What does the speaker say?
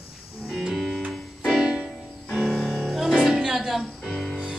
תראה מה זה בני אדם.